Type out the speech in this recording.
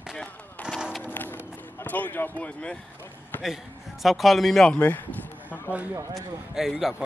I told y'all boys, man. Hey, stop calling me mouth, man. Stop calling me out. I ain't gonna lie. Hey, you got.